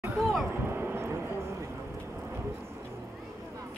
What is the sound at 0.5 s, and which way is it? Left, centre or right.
Vehicle, right.